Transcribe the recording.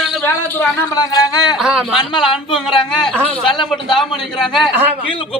வேளாத்தூர் அண்ணாமலைங்கிறாங்க, மண்மலை அன்புங்கிறாங்க, செல்லம்பட்டு தாமணிங்கிறாங்க, கீழ.